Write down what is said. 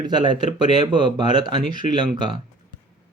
झाला आहे? तर पर्याय ब, भारत आणि श्रीलंका.